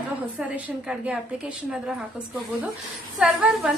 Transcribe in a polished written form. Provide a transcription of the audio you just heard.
ಹೊಸ ರೇಷನ್ ಕಾರ್ಡ್ಗೆ ಅಪ್ಲಿಕೇಶನ್ ಆದ್ರೂ ಹಾಕಿಸ್ಕೋಬಹುದು. ಸರ್ವರ್.